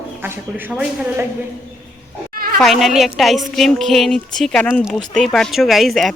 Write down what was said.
আশা করি সবাই ভালো লাগবে। ফাইনালি একটা আইসক্রিম খেয়ে নিচ্ছি, কারণ বুঝতেই পারছো গাইজ।